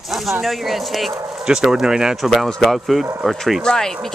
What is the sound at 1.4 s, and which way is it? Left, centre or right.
Speech, centre.